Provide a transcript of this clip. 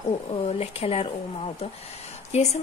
O ləkələr olmalıdır. Deyəsən.